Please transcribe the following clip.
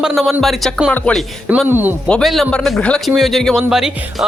ನಂಬರ್ನ ಒಂದು ಬಾರಿ ಚೆಕ್ ಮಾಡ್ಕೊಳ್ಳಿ. ನಿಮ್ಮ ಮೊಬೈಲ್ ನಂಬರ್ನ ಗೃಹಲಕ್ಷ್ಮಿ ಯೋಜನೆಗೆ ಒಂದು ಬಾರಿ.